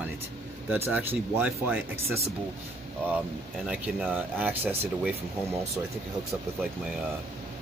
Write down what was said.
On it that's actually Wi-Fi accessible, and I can access it away from home also. I think it hooks up with like my